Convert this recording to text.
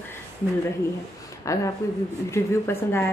मिल रही है। अगर आपको रिव्यू पसंद आया।